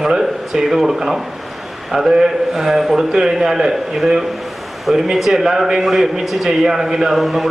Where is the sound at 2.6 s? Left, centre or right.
Centre.